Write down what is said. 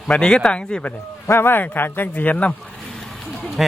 บัดนี้คือตั้งสิบัดนี้มาข้างๆจังสิเห็นนำ